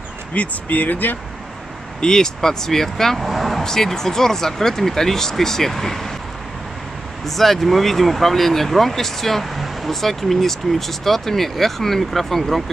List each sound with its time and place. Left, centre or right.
0.3 s speech: left
2.0 s speech: left
3.2 s vehicle: centre
3.6 s speech: centre
7.2 s speech: centre